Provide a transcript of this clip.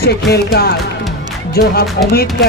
खेल का जो हम उम्मीद कर।